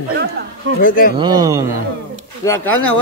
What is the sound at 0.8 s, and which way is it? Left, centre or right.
Speech, left.